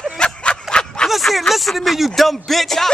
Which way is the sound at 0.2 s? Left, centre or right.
Left.